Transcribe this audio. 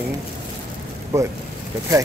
But the pack.